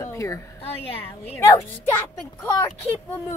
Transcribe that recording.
Up here. Oh yeah, we are. No stopping car, keep moving.